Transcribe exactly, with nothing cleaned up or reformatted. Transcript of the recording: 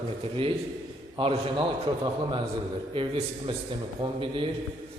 Metrlik orijinal iki otaqlı mənzildir. Evdə isitmə sistemi kombidir.